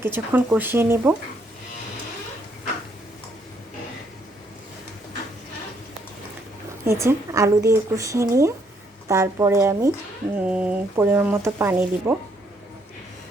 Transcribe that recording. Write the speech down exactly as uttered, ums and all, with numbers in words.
কিছুক্ষণ কষিয়ে নিব। এই যে আলু দিয়ে কষিয়ে নিয়ে তারপরে আমি পরিমাণ মতো পানি দিব।